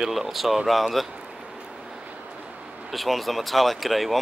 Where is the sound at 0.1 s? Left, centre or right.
Centre.